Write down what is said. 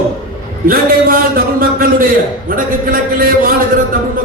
இலங்கை வாழ் தமிழ் மக்களுடைய, வடக்கு கிழக்கிலே வாழுகிற தமிழ்.